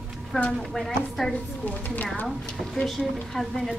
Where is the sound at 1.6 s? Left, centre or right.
Left.